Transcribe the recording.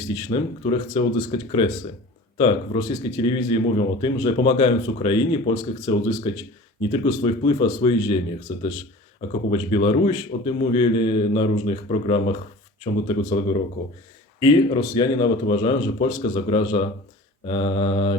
Które chce odzyskać Kresy. Tak, w rosyjskiej telewizji mówią o tym, że pomagając Ukrainie, Polska chce odzyskać nie tylko swój wpływ, a swoje ziemię. Chce też okupować Białoruś, o tym mówili na różnych programach w ciągu tego całego roku. I Rosjanie nawet uważają, że Polska zagraża.